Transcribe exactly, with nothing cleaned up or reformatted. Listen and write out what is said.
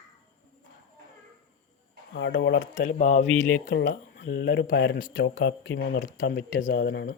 ആട് വളർത്തൽ ഭാവിയിലേക്കുള്ള നല്ലൊരു പാരൻറ്റ് സ്റ്റോക്കാക്കി നിർത്താൻ പറ്റിയ സാധനമാണ്.